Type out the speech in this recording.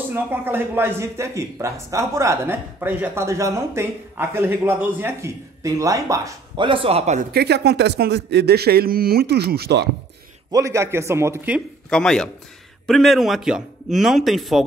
Se não com aquela regulazinha que tem aqui, para as carburadas, né? Para injetada já não tem aquele reguladorzinho aqui, tem lá embaixo. Olha só, rapaziada, o que que acontece quando deixa ele muito justo, ó. Vou ligar aqui essa moto aqui, calma aí, ó. Primeiro um aqui, ó, não tem folga.